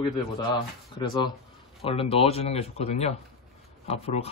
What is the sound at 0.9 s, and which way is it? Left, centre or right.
A man's voice, centre.